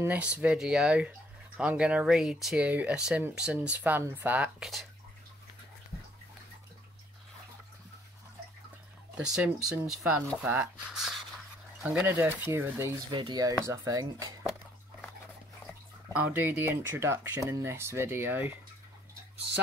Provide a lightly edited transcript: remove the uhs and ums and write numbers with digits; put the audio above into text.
In this video, I'm going to read to you a Simpsons fun fact. The Simpsons fun facts. I'm going to do a few of these videos, I think. I'll do the introduction in this video.